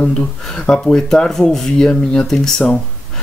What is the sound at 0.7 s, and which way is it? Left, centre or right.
Speech, centre.